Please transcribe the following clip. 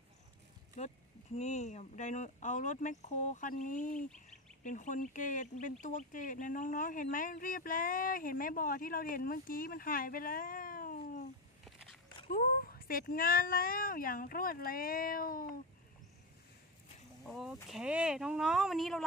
รถนี่ไดโนเอารถแมคโครคันนี้ เป็นคนเกตเป็นตัวเกตนะน้องๆเห็นไหมเรียบแล้ว เห็นไหมบ่อที่เราเห็นเมื่อกี้มันหายไปแล้ว เสร็จงานแล้วอย่างรวดเร็ว โอเค น้องๆวันนี้เรา